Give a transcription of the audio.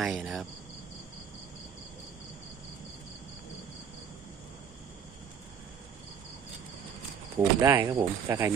นะครับ ผูกได้ครับผมถ้าใคร